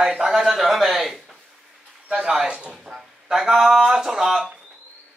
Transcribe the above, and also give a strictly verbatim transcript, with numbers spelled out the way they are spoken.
係，大家揸住香未？揸齊，大家肅立。